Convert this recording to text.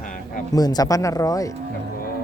ครับ 13,500 ครับผม